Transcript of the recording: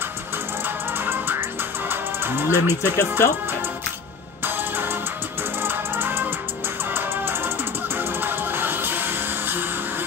Let me take a selfie.